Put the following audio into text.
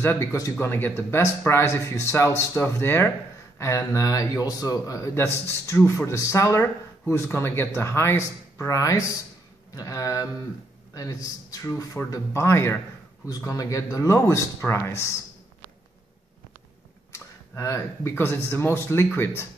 That because you're gonna get the best price if you sell stuff there, and you also that's true for the seller who's gonna get the highest price, and it's true for the buyer who's gonna get the lowest price, because it's the most liquid.